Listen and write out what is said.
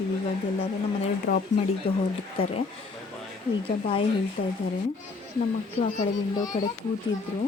ಇವಾಗ ಎಲ್ಲರೂ ನಮ್ಮ ಮನೆಯವರು ಡ್ರಾಪ್ ಮಾಡಿ ಈಗ ಹೊರಡ್ತಾರೆ. ಈಗ ಬಾಯ್ ಹೇಳ್ತಾ ಇದ್ದಾರೆ. ನಮ್ಮ ಮಕ್ಕಳು ಆ ಕಡೆ ವಿಂಡೋ ಕಡೆ ಕೂತಿದ್ರು.